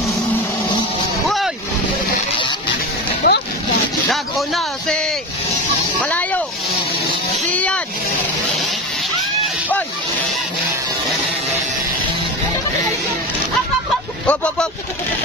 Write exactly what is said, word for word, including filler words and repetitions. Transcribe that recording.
Uy! Nag-una si Malayo. Siyan. Oy! Op, op, op.